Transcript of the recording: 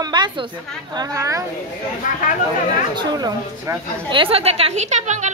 Con vasos. Ajá. Chulo. Gracias. Esos de cajita, póngalo.